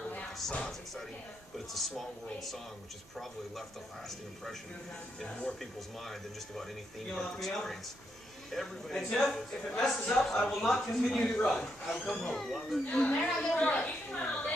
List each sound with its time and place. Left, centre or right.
1.7 s speech: centre
5.6 s a man's voice: centre
12.8 s a woman's voice: centre